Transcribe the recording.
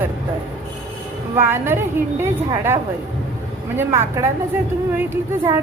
करतोय. वानर हिंडे झाडावरी, म्हणजे माकडांना जर तुम्ही बघितलं तर झाड.